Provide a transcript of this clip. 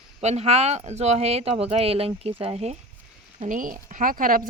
पण हा जो आहे तो बघा एलंकीचा आहे आणि हा खराब.